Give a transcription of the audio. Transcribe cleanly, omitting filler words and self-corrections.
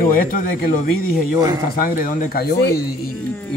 Pero esto de que lo vi, dije yo, esta sangre, ¿dónde cayó? Sí. Y